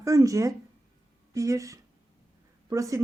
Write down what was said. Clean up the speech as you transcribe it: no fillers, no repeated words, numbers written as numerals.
Önce bir, burası.